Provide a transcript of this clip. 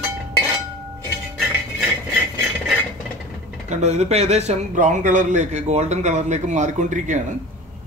കണ്ടോ, ഇതിപ്പോൾ ഏകദേശം ബ്രൗൺ കളറിലേക്ക്, ഗോൾഡൻ കളറിലേക്ക് മാറിക്കൊണ്ടിരിക്കുകയാണ്.